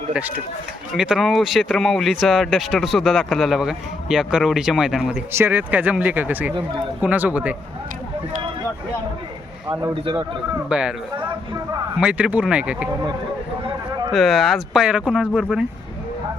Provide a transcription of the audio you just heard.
Duster. मित्रांनो, क्षेत्र माऊलीचा duster सुद्धा दाखल झाला बघा या करवडीच्या मैदानामध्ये. शर्यत काय जमली का, कसं काय, कुणासोबत आहे? अनवडीच्या लॉटरी. बर बर, मैत्रीपूर्ण आहे का काय? आज पायरा कोणाच बरोबर आहे?